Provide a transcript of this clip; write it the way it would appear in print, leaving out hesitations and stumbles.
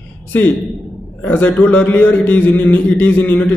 See, as I told earlier, it is in United